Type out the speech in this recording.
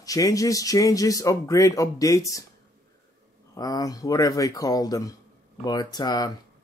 Changes, upgrade, updates, whatever you call them. But